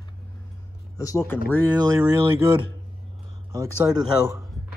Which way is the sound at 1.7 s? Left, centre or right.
Centre.